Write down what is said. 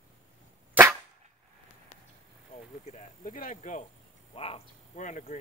Oh, look at that. Look at that go. Wow. We're on the green.